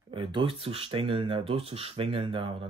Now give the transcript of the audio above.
durchzustängeln, durchzuschwängeln da oder.